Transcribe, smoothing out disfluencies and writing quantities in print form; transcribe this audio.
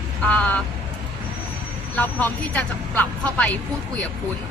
เราพร้อมที่จะปรับเข้าไปพูดคุยกับคุณ